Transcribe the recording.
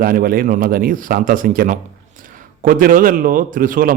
దానివలే నున్నదని సంతసించెను. కొద్ది రోజుల్లో త్రిశూల.